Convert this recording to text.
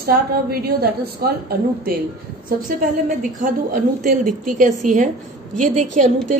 Start our video that is called Anu Tel. सबसे पहले मैं दिखा दूं अनु तेल दिखती कैसी है। ये देखिए अनु तेल।